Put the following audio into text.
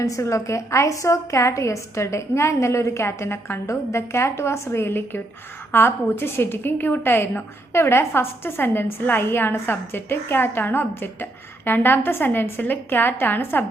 സെൻറ്റൻസുകളൊക്കെ. I saw cat yesterday. ഞാൻ ഇന്നലെ ഒരു കാറ്റിനെ കണ്ടു. The cat was really cute. ആ പൂച്ച ശരിക്കും ക്യൂട്ടായിരുന്നു. ഇവിടെ ഫസ്റ്റ് സെൻറ്റൻസിൽ ഐ ആണ് സബ്ജക്റ്റ്, ക്യാറ്റ് ആണ് ഒബ്ജക്റ്റ്. രണ്ടാമത്തെ സെൻറ്റൻസിൽ ക്യാറ്റ് ആണ് സബ്ജക്റ്റ്.